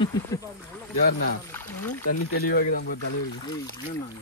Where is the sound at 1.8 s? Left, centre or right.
Left.